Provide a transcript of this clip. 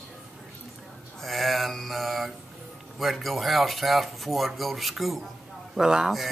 And we'd go house to house before I'd go to school. Well, I